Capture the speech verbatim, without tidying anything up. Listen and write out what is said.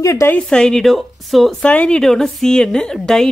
இங்கே tie cyanido, so சயனிடோனா CN, tie.